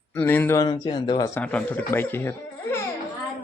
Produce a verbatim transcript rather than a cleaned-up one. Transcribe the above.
લીંદવાનું છે અને દવા છાંટવાનું થોડીક બાકી છે.